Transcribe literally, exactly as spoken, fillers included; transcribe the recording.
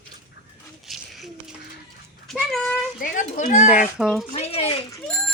দেখো।